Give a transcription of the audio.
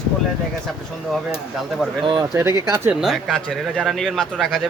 করলে দেখা গেছে আপনি সুন্দরভাবে ঢালতে পারবেন। ও আচ্ছা, এটা কি কাচের না? হ্যাঁ, কাচের। এটা যারা নেবেন মাত্র রাখা যাবে।